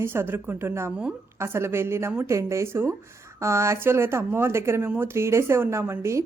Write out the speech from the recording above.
సదురుకుంటున్నాము. అసలు వెళ్ళినాము 10 డేస్. యాక్చువల్గా అయితే అమ్మ వాళ్ళ దగ్గర మేము 3 డేసే ఉన్నామండి.